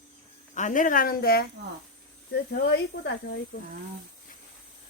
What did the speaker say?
아, 내려가는데. 어. 저 입구다, 저 입구. 아.